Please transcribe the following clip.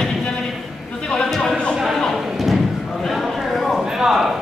寄ってこい寄ってこい寄ってこい。